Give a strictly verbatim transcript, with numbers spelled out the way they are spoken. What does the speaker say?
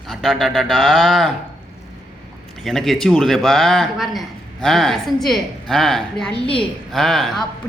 அட்டாட்டாட்டாட்டா, எனக்கு எச்சி ஊறுதேப்பா. இங்க பாருங்க. ஆ. பிசைஞ்சு ஆ இப்படி அள்ளி ஆ அப்படி.